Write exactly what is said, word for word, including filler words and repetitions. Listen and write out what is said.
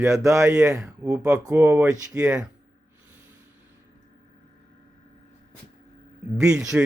Виглядає в упаковочці. Більшою.